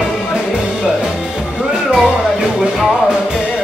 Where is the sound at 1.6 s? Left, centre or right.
Centre.